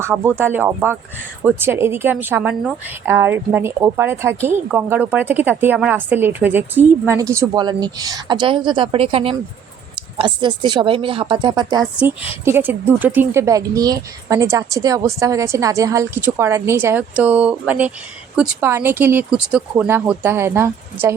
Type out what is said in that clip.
ভাবো তাহলে অবাক হচ্ছে। আর এদিকে আমি সামান্য আর মানে ওপারে থাকি, গঙ্গার ওপারে থাকি, তাতেই আমার আসতে লেট হয়ে যায়, কি মানে কিছু বলার নেই। আর যাই হোক, তো তারপরে এখানে আস্তে আস্তে সবাই মিলে হাঁপাতে হাঁপাতে আসছি, ঠিক আছে। দুটো তিনটে ব্যাগ নিয়ে মানে যাচ্ছে তাই অবস্থা হয়ে গেছে, নাজেহাল, কিছু করার নেই। যাই হোক, তো মানে কুছ পানে কে লিয়ে কুছ তো খোনা হোতা হ্যায় না, যাই।